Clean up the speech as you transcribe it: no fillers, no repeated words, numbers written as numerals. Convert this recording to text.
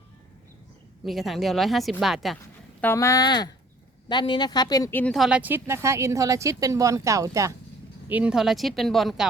มีกระถางเดียว150 บาทจ้ะ ต่อมา ด้านนี้นะคะ เป็นอินทรชิตนะคะ อินทรชิตเป็นบอนเก่าจ้ะ อินทรชิตเป็นบอนเก่า